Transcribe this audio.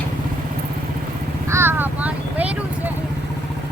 હા, પાણી ભર્યું છે.